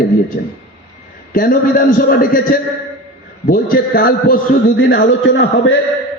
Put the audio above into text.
দিয়েছেন। কেন বিধানসভা ডেকেছেন? বলছে কাল পরশু দুদিন আলোচনা হবে।